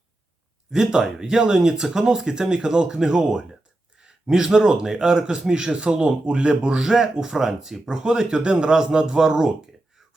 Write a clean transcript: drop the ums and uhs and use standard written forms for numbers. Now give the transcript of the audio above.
Вітаю! Я Леонід Цехановський, це мій канал Книгоогляд. Міжнародний аерокосмічний салон у Ле Бурже у Франції проходить один раз на 2 роки.